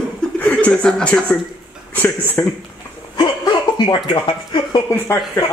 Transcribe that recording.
Jason, Jason, Jason. Oh my god. Oh my god.